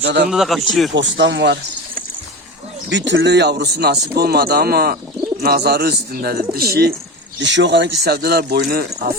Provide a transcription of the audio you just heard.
Çıktığında da kaçırıyor. Postam var. Bir türlü yavrusu nasip olmadı ama nazarı üstündedir. Dişi o kadar ki sevdiler, boynu hafif.